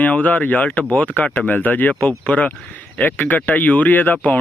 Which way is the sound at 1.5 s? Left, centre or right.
Left.